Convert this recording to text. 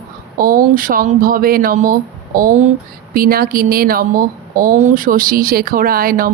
ওং সংভবে নম, ওং পিনাকিনে নম, ওং শশীশেখরায় নম।